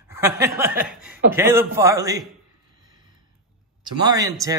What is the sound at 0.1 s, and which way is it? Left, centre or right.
Music, centre.